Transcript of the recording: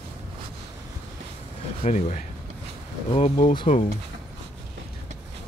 Anyway, almost home.